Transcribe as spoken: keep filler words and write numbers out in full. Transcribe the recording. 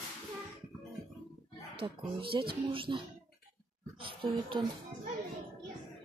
Такой взять можно. Стоит он.